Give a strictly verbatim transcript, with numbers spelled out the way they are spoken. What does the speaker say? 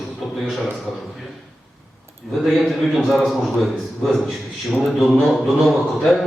Тобто я ще раз кажу, ви даєте людям зараз можливість визначити, чи вони до, но- до нових котельень.